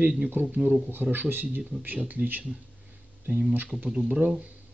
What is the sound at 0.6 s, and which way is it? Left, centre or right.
Speech, centre.